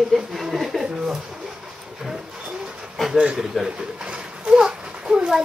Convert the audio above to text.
じゃれてるじゃれてる。うわ、これは。